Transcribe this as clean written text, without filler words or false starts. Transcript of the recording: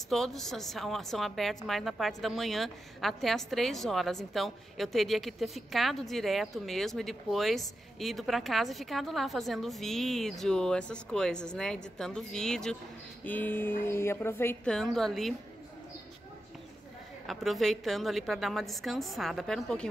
Todos são abertos mais na parte da manhã até as 3 horas. Então eu teria que ter ficado direto mesmo e depois ido para casa e ficado lá fazendo vídeo, essas coisas, né? Editando vídeo e aproveitando ali para dar uma descansada. Pera um pouquinho.